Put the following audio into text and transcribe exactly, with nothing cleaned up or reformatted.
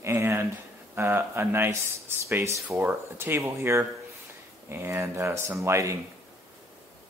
And uh, a nice space for a table here and uh, some lighting.